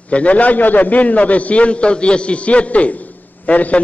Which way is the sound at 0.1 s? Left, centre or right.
Left.